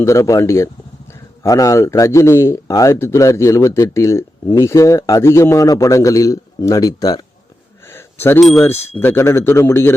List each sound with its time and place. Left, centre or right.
0.0 s speech: left
7.9 s a sound: left
8.4 s speech: centre
8.6 s speech: left